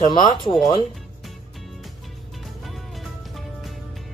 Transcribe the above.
Tomato 1.